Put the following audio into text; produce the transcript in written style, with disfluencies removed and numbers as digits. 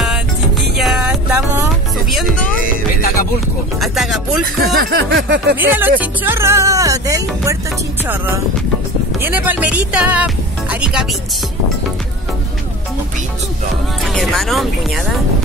Chiquilla, estamos subiendo hasta Acapulco. Hasta Acapulco. Mira los chinchorros, Hotel Puerto Chinchorro. Tiene palmerita, Arica Beach. Beach, no. Mi hermano, mi cuñada.